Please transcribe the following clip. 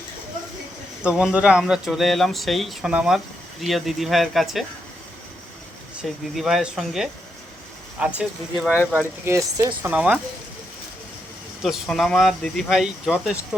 তো বন্ধুরা, আমরা চলে এলাম সেই সোনামার প্রিয় দিদিভাইয়ের কাছে। সেই দিদিভাইয়ের সঙ্গে আছে, দিদিভাইয়ের বাড়ি থেকে এসছে সোনামা। তো সোনামার দিদিভাই যথেষ্ট।